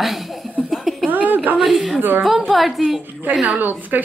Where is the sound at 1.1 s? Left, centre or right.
Right.